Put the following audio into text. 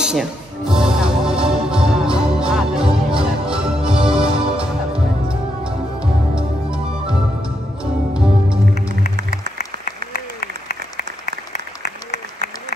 Właśnie.